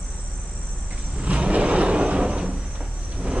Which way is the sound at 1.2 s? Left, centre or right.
Right.